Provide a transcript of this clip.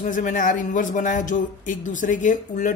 में से मैंने आर इनवर्स बनाया जो एक दूसरे के उलट।